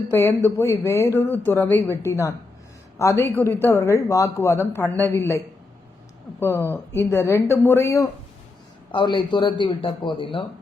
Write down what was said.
பெயர்ந்து போய் வேறொரு துறவை வெட்டினான். அதை குறித்து அவர்கள் வாக்குவாதம் பண்ணவில்லை. அப்போ இந்த ரெண்டு முறையும் அவர்களை துரத்தி விட்ட போதிலும்.